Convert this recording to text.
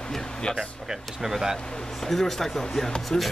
Yeah. Yes. Okay, just remember that. These were stacked up, yeah. So this